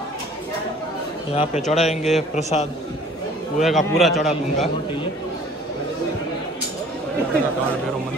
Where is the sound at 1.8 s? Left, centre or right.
Centre.